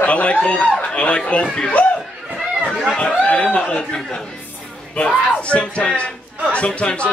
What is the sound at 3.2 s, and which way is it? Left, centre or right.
A man's voice, left.